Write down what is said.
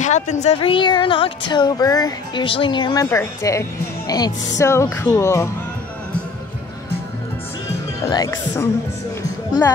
It happens every year in October, usually near my birthday, and it's so cool. I like some.